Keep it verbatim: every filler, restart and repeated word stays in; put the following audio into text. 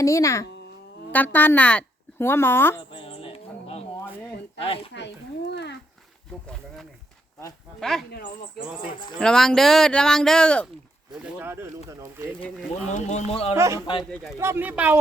อันนี้น่ะ กัปตันน่ะ หัวหมอ ไป ใส่หัว ระวังเด้อระวังเด้อ เดินช้าๆเด้อลุงถนอมเจ หมุนหมุนหมุนหมุนเอาลงไป รอบนี้เบา